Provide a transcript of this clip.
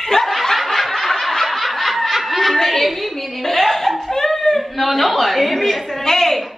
Amy, me and Amy. No, no one. Amy, hey.